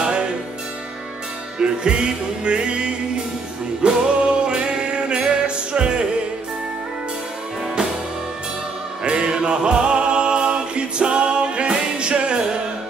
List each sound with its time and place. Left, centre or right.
1.6 s music: right
9.0 s music: right